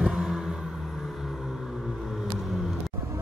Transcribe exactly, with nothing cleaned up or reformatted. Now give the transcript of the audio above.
(no speech)